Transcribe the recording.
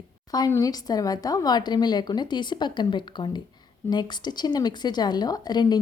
5 minutes తర్వాత water ఏమీ లేకుండా తీసి పక్కన పెట్టుకోండి. నెక్స్ట్ చిన్న మిక్సీ జార్లో 2